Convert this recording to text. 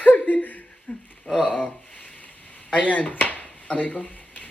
Oo. Ayan. Aray ko.